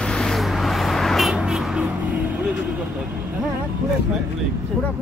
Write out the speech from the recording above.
ঘুরে যদি করতে হবে। হ্যাঁ, ঘুরে।